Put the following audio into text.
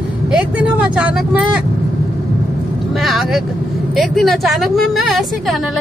एक दिन हम अचानक में मैं आगे, एक दिन अचानक में मैं ऐसे कहने लगी।